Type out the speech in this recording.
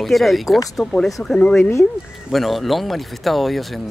¿Qué era el costo por eso que no venían? Bueno, lo han manifestado ellos en